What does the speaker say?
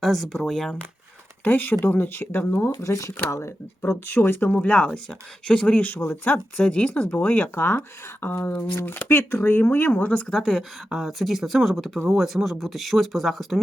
Зброя. Те, що давно вже чекали, про щось домовлялися, щось вирішували. Це дійсно зброя, яка підтримує, можна сказати, це дійсно, це може бути ПВО, це може бути щось по захисту.